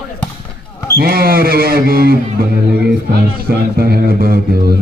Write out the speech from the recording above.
ನೇರವಾಗಿ ಬಲೆಗೆ ಸ್ಪರ್ಶ ಅಂತ ಹೇಳ್ಬೋದು.